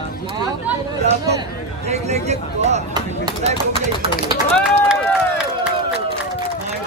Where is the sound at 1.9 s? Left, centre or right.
Right.